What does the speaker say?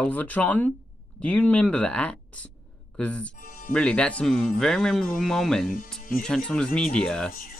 Galvatron? Do you remember that? Because really, that's a very memorable moment in Transformers media.